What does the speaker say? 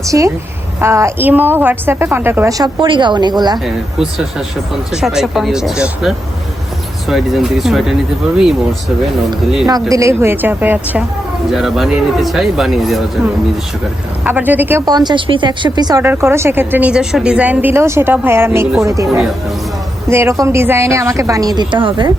Imo হোয়াটসঅ্যাপে contact করবে। সব পরিগাউন এগুলা। হ্যাঁ, খুচরা 750, 750। পাইকারি হচ্ছে আপনার 6 ডিজাইন থেকে 6টা নিতে পারবে। ইমো হোয়াটসঅ্যাপে নক দিলেই নক দিলেই হয়ে যাবে। আচ্ছা, যারা বানিয়ে নিতে চাই বানিয়ে দেওয়া যাবে, নিজস্ব কারখানা। আবার যদি কেউ 50 piece 100 piece order করো, সেক্ষেত্রে নিজস্ব ডিজাইন দিলেও সেটাও ভাইয়ারা মেক করে দিবে, যে এরকম ডিজাইনে আমাকে বানিয়ে দিতে হবে।